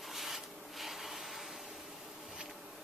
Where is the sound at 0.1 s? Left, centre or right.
Centre.